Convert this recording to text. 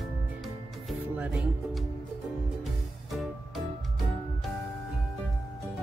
Flooding.